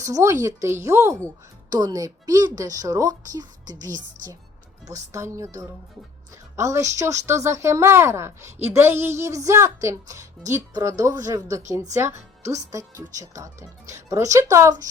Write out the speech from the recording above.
Освоїти йогу, то не підеш років 200 в останню дорогу. Але що ж то за химера і де її взяти? Дід продовжив до кінця ту статтю читати. Прочитав.